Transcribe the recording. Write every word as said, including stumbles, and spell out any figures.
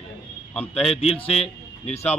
हम तहे दिल से निरसा।